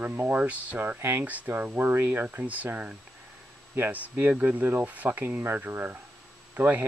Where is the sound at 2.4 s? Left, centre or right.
Right.